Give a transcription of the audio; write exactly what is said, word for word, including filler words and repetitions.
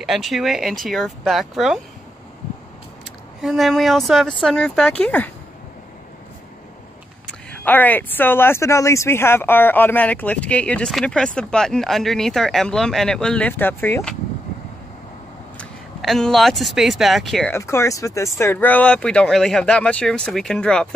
Entryway into your back row. And then we also have a sunroof back here. All right, so last but not least, we have our automatic lift gate. You're just gonna press the button underneath our emblem and it will lift up for you. And lots of space back here. Of course, with this third row up, we don't really have that much room, so we can drop